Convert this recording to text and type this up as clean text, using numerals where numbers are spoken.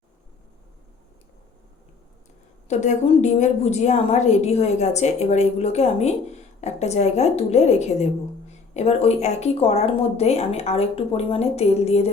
তো দেখুন, ডিমের ভুজিয়া আমার রেডি হয়ে গেছে। এবার এগুলোকে আমি একটা জায়গায় তুলে রেখে দেব। এবার ওই একই কড়ার মধ্যেই আমি আরেকটু পরিমাণে তেল দিয়ে দেব।